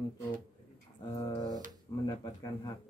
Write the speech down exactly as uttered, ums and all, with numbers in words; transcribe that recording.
Untuk eh, mendapatkan hak.